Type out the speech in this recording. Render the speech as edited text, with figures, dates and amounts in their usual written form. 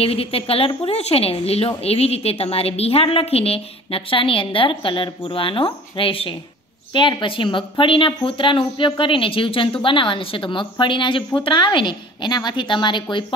એવી રીતે કલર પૂર્યો છે ને લીલો, એવી રીતે તમારે બિહાર લખીને નકશાની અંદર કલર પૂરવાનો રહેશે. ત્યાર પછી મગફળીના ફોતરાનો ઉપયોગ કરીને જીવજંતુ બનાવવાનું છે. તો મગફળીના જે ફોતરા આવે ને એનામાંથી તમારે કોઈ